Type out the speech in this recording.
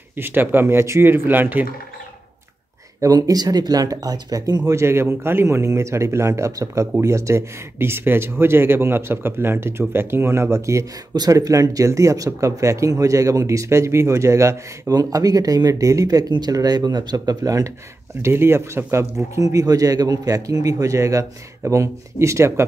इस टाइप का mature plant है। एवं ये सारे प्लांट आज पैकिंग हो जाएगा एवं कल ही मॉर्निंग में सारे प्लांट आप सबका कुरियर से डिस्पैच हो जाएगा। एवं आप सबका प्लांट जो पैकिंग होना बाकी है वो सारे प्लांट जल्दी आप सबका पैकिंग हो जाएगा एवं डिस्पैच भी हो जाएगा। एवं अभी के टाइम में डेली पैकिंग चल रहा है एवं आप सबका प्लांट डेली आप सबका बुकिंग भी हो जाएगा एवं पैकिंग भी हो जाएगा। एवं इस टाइप का।